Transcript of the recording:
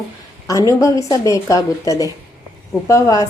ಅನುಭವಿಸಬೇಕಾಗುತ್ತದೆ. ಉಪವಾಸ.